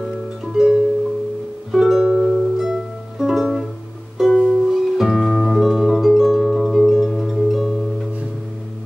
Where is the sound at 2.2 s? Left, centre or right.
Centre.